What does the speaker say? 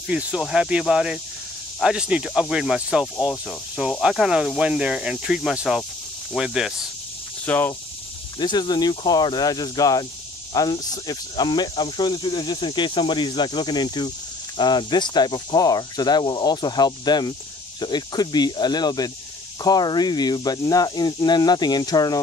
Feel so happy about it. I just need to upgrade myself also. So I kind of went there and treat myself with this. So this is the new car that I just got. I'm showing this video just in case somebody's like looking into this type of car, so that will also help them. So it could be a little bit car review, but nothing internal.